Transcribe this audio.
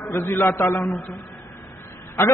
रज़ी अल्लाह ताला अन्हु था। अगर।